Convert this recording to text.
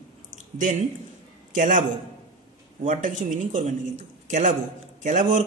দেন ক্যালাবো, ওয়ার্ডটা কিছু মিনিং করবেন না কিন্তু, ক্যালাবো, ক্যালাবোর।